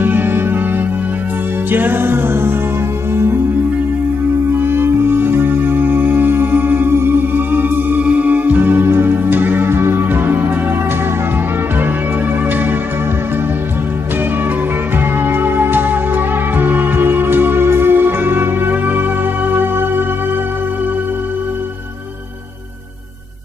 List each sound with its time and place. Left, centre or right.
0.0 s music: right
4.6 s music: right
15.2 s music: right